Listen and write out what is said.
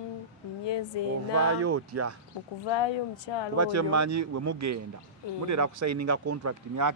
Myezi 4. Ovaayo otya? Okuvaayo omukyalo Kuba kyemmanyi, we mugenda mutera kusayininga contract myaka.